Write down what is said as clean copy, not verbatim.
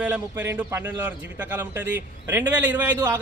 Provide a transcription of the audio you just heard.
2032 12 వరకు జీవితకాలం ఉంటుంది. 2025.